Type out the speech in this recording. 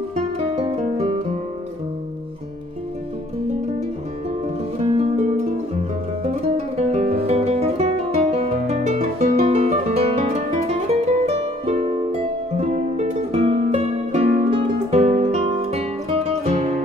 (no speech)